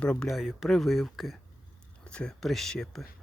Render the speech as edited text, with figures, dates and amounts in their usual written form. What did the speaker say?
Обробляю прививки, це прищепи.